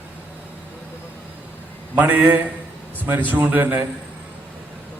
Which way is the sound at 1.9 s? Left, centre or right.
Right.